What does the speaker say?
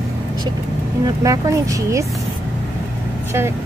Chicken, macaroni and cheese. Cheddar.